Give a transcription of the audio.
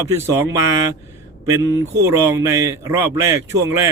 ที่ 2 มาเป็นคู่รองในรอบแรกช่วงแรก